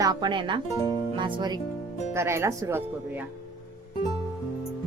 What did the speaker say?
आपण आहे ना मासवरी करायला सुरुवात करूया.